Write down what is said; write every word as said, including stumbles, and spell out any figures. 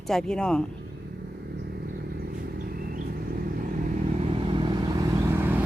จ้าพี่น้อง